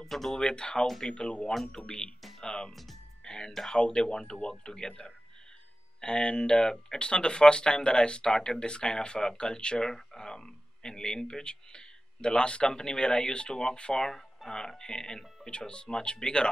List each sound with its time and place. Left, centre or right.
0.0 s speech: centre
0.4 s speech: left
0.8 s speech: centre
1.7 s speech: centre
2.7 s speech: centre
3.3 s music: centre
3.7 s speech: centre